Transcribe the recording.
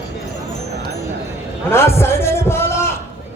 నా సైడ్ వెళ్ళిపోవాలా.